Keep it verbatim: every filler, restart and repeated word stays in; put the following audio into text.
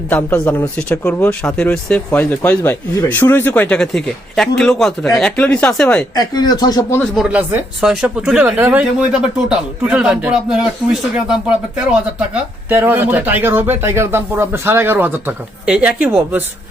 দামটা জানানোর চেষ্টা করব। সাথে রয়েছে ফয়েজ ভাই। ফয়েজ ভাই, জি ভাই। শুরু হয়েছে কয় টাকা থেকে? এক কিলো কত টাকা? এক কিলো নিচে আছে ভাই? এক কেজি ছয়শো পঞ্চাশ মডেল আছে। ছয়শো টোটাল ব্যান্ড ভাই? যেমন এটা আপনার টোটাল দাম Total band। পড়ে আপনার টু স্টকের দাম পড়ে আপনার তেরো হাজার টাকা। তেরো হাজার টাকা। টাইগার হবে, টাইগার দাম পড়ে আপনার সাড়ে এগারো হাজার টাকা। এই একই বস।